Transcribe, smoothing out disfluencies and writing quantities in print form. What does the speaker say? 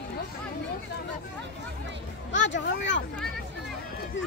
Roger, hurry up.